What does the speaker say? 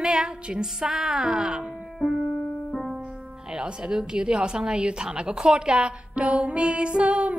咩啊？轉三。係啦，我成日都叫啲學生咧要彈埋個 chord 㗎，Do mi so。